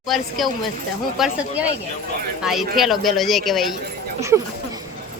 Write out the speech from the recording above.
Purse કેવું મસ્ત. હું પર્સ જ કહેવાય કે? હા, એ થેલો બેલો જે કહેવાય ઈ.